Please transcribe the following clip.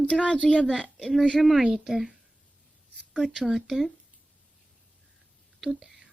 Одразу нажимаєте скачати. Тут.